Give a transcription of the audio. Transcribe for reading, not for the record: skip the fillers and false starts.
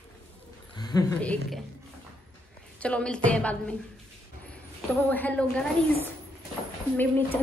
ठीक है, चलो मिलते हैं बाद में। तो हेलो गाइस, मैं नीचे।